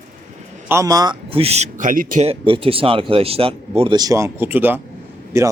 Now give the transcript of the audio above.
Ama kuş kalite ötesi arkadaşlar. Burada şu an kutuda. Biraz.